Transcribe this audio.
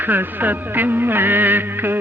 സത്യങ്ങൾക്ക്.